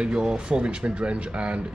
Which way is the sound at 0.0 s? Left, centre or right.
Right.